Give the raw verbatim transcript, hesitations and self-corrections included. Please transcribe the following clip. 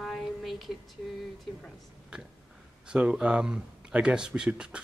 I make it to Team France. Okay. So um, I guess we should.